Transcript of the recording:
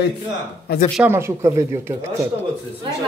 אז אפשר משהו כבד יותר קצת.